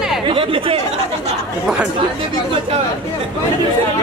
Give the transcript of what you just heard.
ये पीछे।